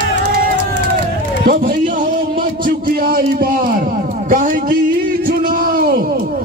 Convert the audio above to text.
तो भैया हो मत चुकिया ई बार, काहे कि ई चुनाव।